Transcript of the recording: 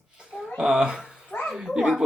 І він.